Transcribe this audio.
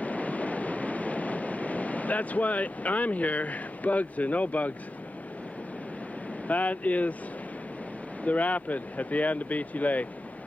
That's why I'm here, bugs or no bugs. That is the rapid at the end of Beechy Lake.